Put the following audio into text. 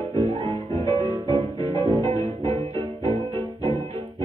(no speech)